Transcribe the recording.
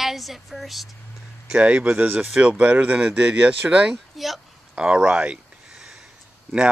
As at first. Okay, but does it feel better than it did yesterday? Yep. All right. Now.